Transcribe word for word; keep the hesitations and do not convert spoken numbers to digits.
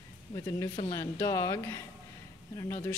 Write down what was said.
with a Newfoundland dog and another.